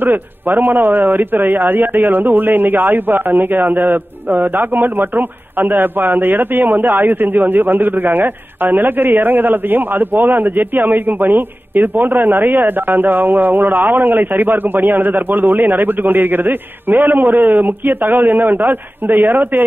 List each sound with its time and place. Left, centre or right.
0.0 s speech: right